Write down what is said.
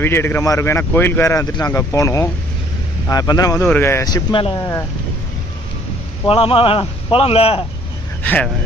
Video எடுக்கிற மாதிரி இருக்கும். ஏன்னா கோயிலுக்கு வேறு வந்துட்டு நாங்கள் போகணும். இப்போ வந்து நம்ம வந்து ஒரு ஷிப் மேலே போகலாமா? வேணாம், போகலாம்ல.